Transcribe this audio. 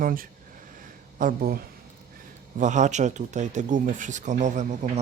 Albo wahacze tutaj, te gumy, wszystko nowe mogą.